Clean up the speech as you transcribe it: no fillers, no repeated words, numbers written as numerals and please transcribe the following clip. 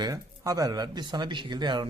Haber ver. Biz sana bir şekilde yardımcı